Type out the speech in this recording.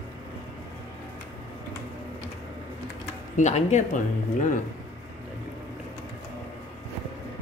இங்கே அங்கே போனீங்களா?